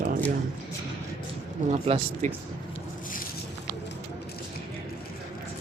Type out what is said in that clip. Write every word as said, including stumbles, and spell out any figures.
Yun. Mga plastic.